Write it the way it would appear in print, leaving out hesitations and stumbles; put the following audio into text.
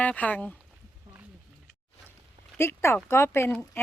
พัง TikTok ก็เป็น